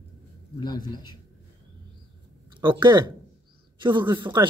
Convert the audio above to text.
ولا الفلاش. Okay، شوفوا كيف فقاع.